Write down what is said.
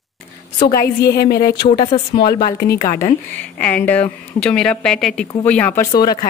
So guys, ये है मेरा एक छोटा सा small balcony garden and जो मेरा पेट है टिकू, वो यहाँ पर सो रखा।